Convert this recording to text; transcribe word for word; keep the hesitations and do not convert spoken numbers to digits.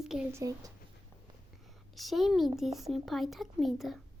Gelecek. Şey miydi ismi? Paytak mıydı?